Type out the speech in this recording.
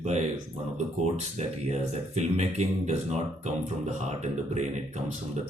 By one of the quotes that he has, that filmmaking does not come from the heart and the brain, it comes from the